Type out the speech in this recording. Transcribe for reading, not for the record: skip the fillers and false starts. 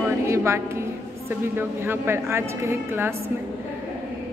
और ये बाकी सभी लोग यहाँ पर आ चुके हैं क्लास में।